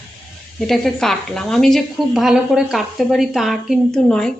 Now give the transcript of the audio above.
এটাকে কাটলাম। আমি যে খুব ভালো করে কাটতে পারি তা কিন্তু নয়।